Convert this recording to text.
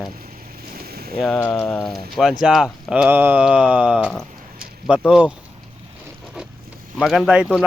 Yan. Kuan siya. Bato. Maganda ito na.